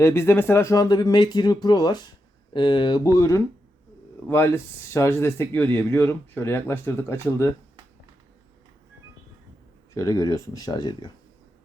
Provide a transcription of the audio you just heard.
Bizde mesela şu anda bir Mate 20 Pro var. Bu ürün wireless şarjı destekliyor diye biliyorum. Şöyle yaklaştırdık, açıldı. Şöyle görüyorsunuz, şarj ediyor.